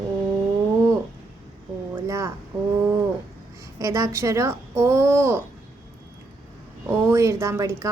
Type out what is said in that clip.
ഓ, ഓല, ഓ. ഏതാ അക്ഷരം? ഓ. ഓ എഴുതാൻ പഠിക്കാം.